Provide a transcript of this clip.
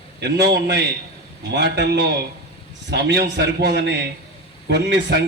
ఎన్నో ఉన్నాయి, మాటల్లో సమయం సరిపోదని కొన్ని.